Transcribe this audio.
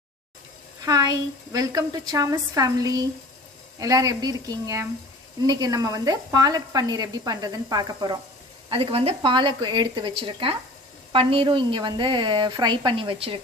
Hi, welcome to Chamas family. எல்லோரும் எப்படி இருக்கீங்க? இன்றைக்கி நம்ம வந்து பாலக் பன்னீர் எப்படி பண்ணுறதுன்னு பார்க்க போகிறோம். அதுக்கு வந்து பாலக் எடுத்து வச்சுருக்கேன். பன்னீரும் இங்கே வந்து ஃப்ரை பண்ணி வச்சுருக்கேன்.